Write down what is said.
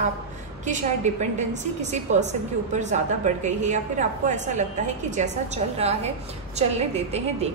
आपकी शायद डिपेंडेंसी किसी पर्सन के ऊपर ज़्यादा बढ़ गई है, या फिर आपको ऐसा लगता है कि जैसा चल रहा है चलने देते हैं, देख।